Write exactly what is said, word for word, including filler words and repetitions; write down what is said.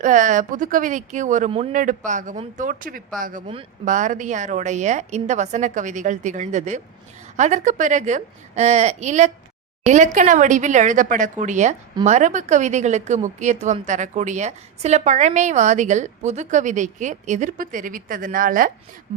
புதுக்கவிதைக்கு ஒரு முன்னெடுப்பாகவும் தோற்றுவிப்பாகவும் பாரதியாருடைய இந்த வசன கவிதைகள் திகழ்ந்தது. அதற்கு பிறகு இலக் இலக்கண வடிவில் எழுதப்படக்கூடிய மரபு கவிதைகளுக்கு முக்கியத்துவம் தரக்கூடிய சில பழமைவாதிகள் புதுக்கவிதைக்கு எதிர்ப்பு தெரிவித்ததுனால.